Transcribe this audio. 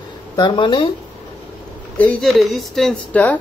তার মানে এই যে রেজিস্ট্যান্সটা।